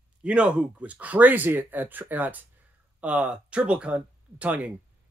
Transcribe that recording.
You know who was crazy at triple tonguing?